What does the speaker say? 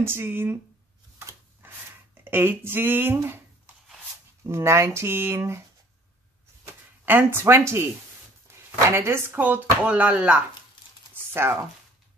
17, 18, 19, and 20. And it is called Olala. So.